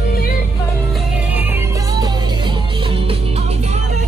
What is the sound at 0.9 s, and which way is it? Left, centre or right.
Music, centre.